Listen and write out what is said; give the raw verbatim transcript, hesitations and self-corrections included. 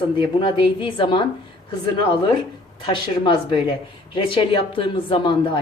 Diye buna değdiği zaman hızını alır, taşırmaz böyle. Reçel yaptığımız zaman da.